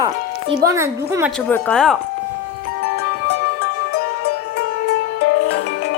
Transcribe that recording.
이번엔 누구 맞춰볼까요?